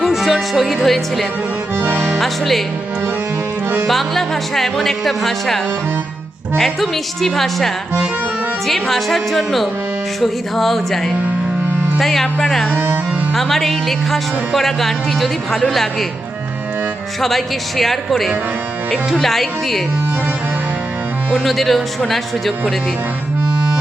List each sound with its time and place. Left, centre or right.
0.0 s speech: centre
1.7 s music: right
2.2 s speech: centre
3.8 s speech: centre
12.5 s music: centre
13.3 s speech: centre
17.2 s speech: centre
21.4 s speech: centre